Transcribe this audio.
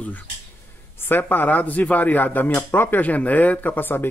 Separados e variados da minha própria genética, para saber.